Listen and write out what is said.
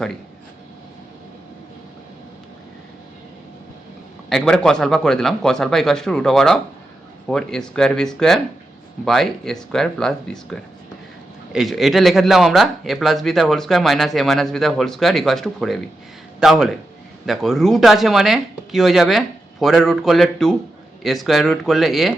Sorry, একবারে cos alpha করে দিলাম। Cos alpha equals to root over of four a square b square by a square plus b square. এই যে এটা লিখে দিলাম আমরা, এ প্লাস বি তার whole square minus a minus b তার whole square equals to four a b। তাহলে দেখো, রুট আছে মানে কি হয়ে যাবে? ফোরের রুট করলে টু, এ স্কোয়ার রুট করলে এ।